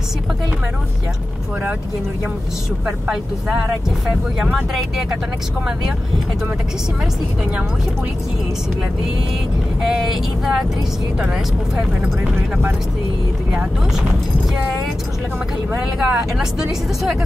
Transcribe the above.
Σας είπα καλημερούδια. Φοράω την καινούργια μου τη σούπερ παλτουδάρα και φεύγω για Mad Radio 106,2. Εν τω μεταξύ σήμερα στη γειτονιά μου είχε πολλή κίνηση. Δηλαδή είδα τρεις γείτονες που φεύγανε πρωί-πρωί να πάνε στη δουλειά τους και έτσι όπως λέγαμε καλημέρα, έλεγα να συντονιστείτε στο.